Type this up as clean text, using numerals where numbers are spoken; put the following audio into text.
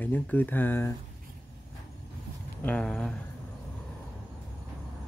ហ្នឹងគឺថាអឺ។